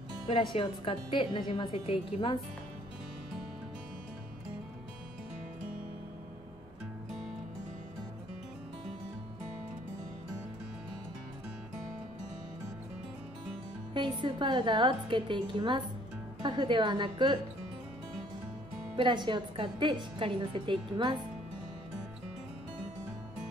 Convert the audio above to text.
ブラシを使ってなじませていきます。フェイスパウダーをつけていきます。パフではなくブラシを使ってしっかりのせていきます。